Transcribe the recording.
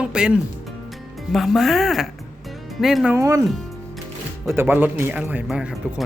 ต้องเป็น มาม่า แน่นอน แต่ว่ารสนี้อร่อยมากครับทุกคน